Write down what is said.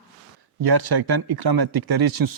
Gerçekten ikram ettikleri için.